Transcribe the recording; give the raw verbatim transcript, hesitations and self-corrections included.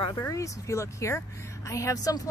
Strawberries, if you look here, I have some